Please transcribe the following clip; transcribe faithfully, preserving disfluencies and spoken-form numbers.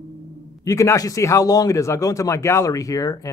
You can actually see how long it is. I'll go into my gallery here and